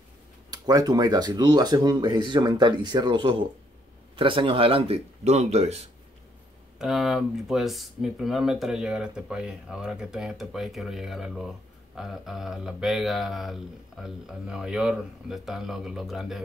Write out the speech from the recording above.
¿Cuál es tu meta? Si tú haces un ejercicio mental y cierras los ojos 3 años adelante, ¿dónde tú te ves? Pues mi primera meta es llegar a este país. Ahora que estoy en este país quiero llegar a Las Vegas, al Nueva York, donde están los grandes.